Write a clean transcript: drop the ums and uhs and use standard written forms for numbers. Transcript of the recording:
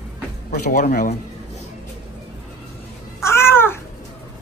Where's the watermelon? Ah!